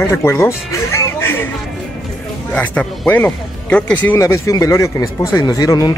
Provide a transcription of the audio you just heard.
Recuerdos? Hasta, bueno, creo que sí, una vez fui a un velorio con mi esposa y nos dieron un